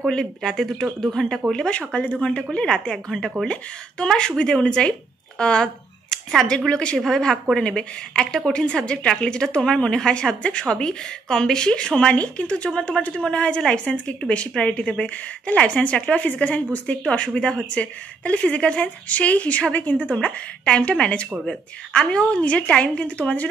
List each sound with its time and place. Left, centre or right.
0.0 s a woman's voice: centre
5.4 s a sound: centre
6.4 s a woman's voice: centre